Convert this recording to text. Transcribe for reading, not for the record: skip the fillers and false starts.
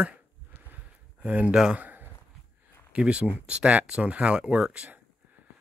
And give you some stats on how it works.